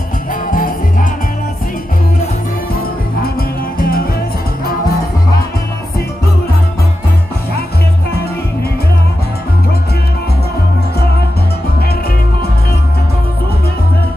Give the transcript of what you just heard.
Dame la cintura, dame la cabeza, dame la cintura. Ya que está mi negra, yo quiero aprovechar el ritmo que te consume.